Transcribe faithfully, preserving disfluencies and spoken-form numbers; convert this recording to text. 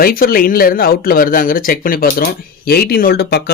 வைஃபரில் இன்ல இருந்து அவுட்டில் வருதாங்கிறத செக் பண்ணி பார்த்துருவோம். எயிட்டீன் வோல்ட்டு பக்கா.